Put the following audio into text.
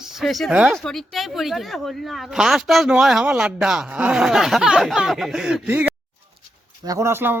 শেষের হ্যাঁ? শরীরটাই পড়ে গেল। ফার্স্ট টাস্ট নয়, আমার লাড্ডা। ঠিক, এখন আসলাম।